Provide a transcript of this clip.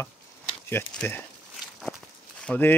Getdi. O.